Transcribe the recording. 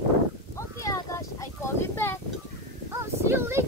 Okay, Akash, I call you back. Oh, see you later.